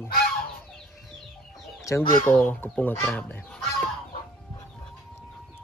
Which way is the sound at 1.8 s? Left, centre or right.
Left.